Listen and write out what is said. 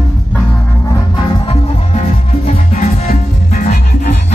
(no speech)